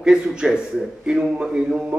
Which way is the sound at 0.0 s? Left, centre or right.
Centre.